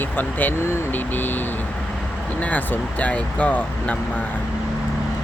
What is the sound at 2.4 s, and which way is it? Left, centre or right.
Speech, left.